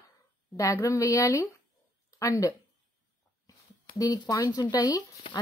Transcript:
Diagram వేయాలి. And దీనికి points ఉంటాయి.